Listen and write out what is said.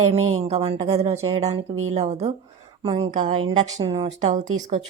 ఏమీ ఇంకా వంటగదిలో చేయడానికి వీలవదు. ఇంకా ఇండక్షన్ స్టవ్ తీసుకొచ్చి.